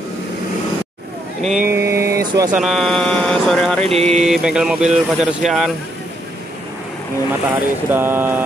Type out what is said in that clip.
Ini suasana sore hari di bengkel mobil Fajar Siahaan. Ini matahari sudah